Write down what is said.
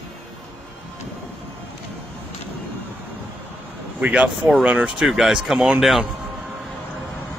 We got 4Runners too, guys. Come on down.